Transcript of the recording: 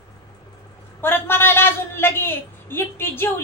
परत म्हणायला अजून लगे एकटी जेवली.